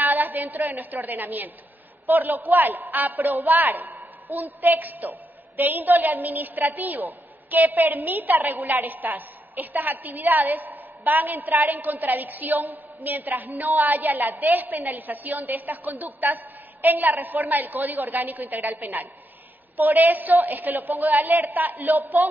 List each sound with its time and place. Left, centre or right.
0.0 s a woman's voice: right